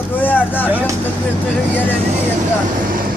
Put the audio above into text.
Doyardı, akşam tıkır tıkır gel evine yatardı.